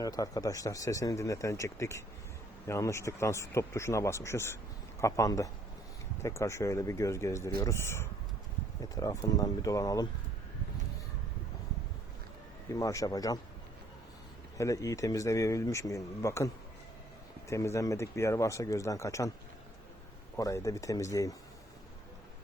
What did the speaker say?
Evet arkadaşlar, sesini dinleten çektik. Yanlışlıkla stop tuşuna basmışız. Kapandı. Tekrar şöyle bir göz gezdiriyoruz. Etrafından bir dolanalım. Bir marş yapacağım. Hele iyi temizleyebilmiş miyim? Bir bakın. Temizlenmedik bir yer varsa gözden kaçan, orayı da bir temizleyeyim.